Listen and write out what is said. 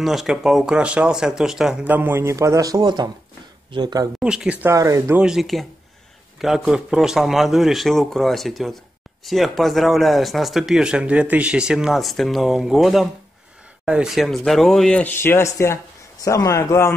Немножко поукрашался, то что домой не подошло там. Уже как пушки старые, дождики. Как и в прошлом году решил украсить. Вот. Всех поздравляю с наступившим 2017 Новым годом. Всем здоровья, счастья. Самое главное.